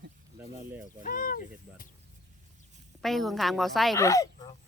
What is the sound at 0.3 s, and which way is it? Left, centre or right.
Speech, centre.